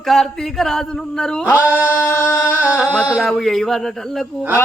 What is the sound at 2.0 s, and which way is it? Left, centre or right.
Music, left.